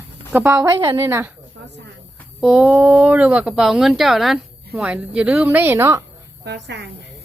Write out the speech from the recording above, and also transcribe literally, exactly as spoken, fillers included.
กระเป๋าให้ฉันนี่นะ โอ้หรือว่ากระเป๋าเงินเจ้านั่นห่วยอย่าลืมได้เนาะ ก็สั่ง